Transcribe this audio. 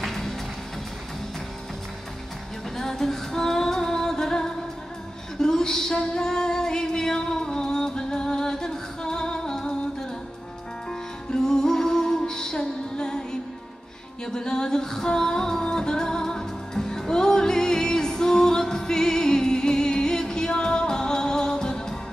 يا بلاد الخضرة روشلايم، يا بلاد الخضرة روشلايم، يا بلاد الخضرة قولي زورك فيك يا بلاد.